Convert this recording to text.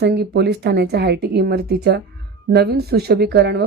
प्रसंगी पोलीस ठाण्याच्या हायटेक इमारतीच्या नवीन सुशोभीकरण व.